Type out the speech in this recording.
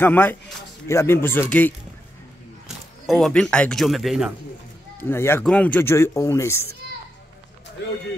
Камай ира бин, бузургӣ ова бин, айгҷо мебинам. Ина ягон ҷо ҷои ов нест.